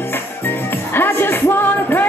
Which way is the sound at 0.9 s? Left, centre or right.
Left.